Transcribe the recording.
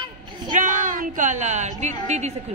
Brown colour. दीदी से।